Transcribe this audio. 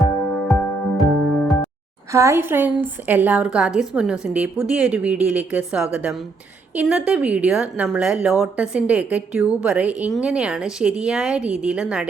Hi friends, എല്ലാവർക്കും ആദീസ് പൊന്നൂസിന്റെ പുതിയൊരു വീഡിയോയിലേക്ക് സ്വാഗതം. ഇന്നത്തെ വീഡിയോ നമ്മൾ ലോട്ടസിന്റെയൊക്കെ ട്യൂബർ എങ്ങനെയാണ് ശരിയായ രീതിയിൽ.